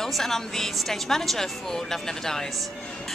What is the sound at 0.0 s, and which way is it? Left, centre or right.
A woman's voice, centre.